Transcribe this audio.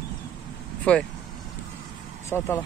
Foi. Solta lá.